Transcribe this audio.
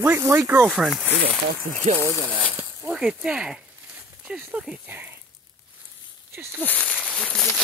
White girlfriend. Who the fuck are you looking at? Look at that. Just look at that. Just look at that.